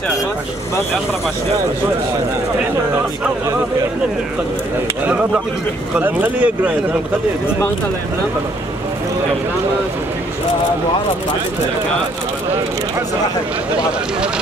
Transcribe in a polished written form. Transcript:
خليه يقرا، خليه يقرا.